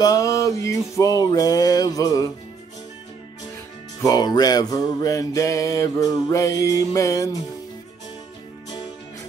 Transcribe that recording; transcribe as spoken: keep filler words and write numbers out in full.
Love you forever, forever and ever, amen.